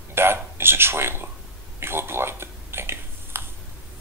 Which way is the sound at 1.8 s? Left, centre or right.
Right.